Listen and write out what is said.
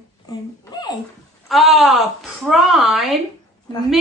Me. Ah, Prime.